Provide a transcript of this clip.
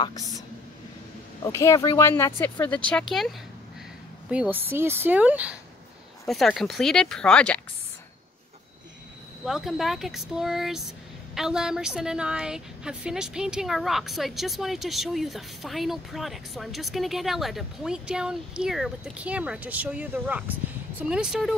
Rocks. Okay, everyone, that's it for the check-in. We will see you soon with our completed projects. Welcome back, explorers. Ella, Emerson, and I have finished painting our rocks, so I just wanted to show you the final product. So I'm just gonna get Ella to point down here with the camera to show you the rocks. So I'm gonna start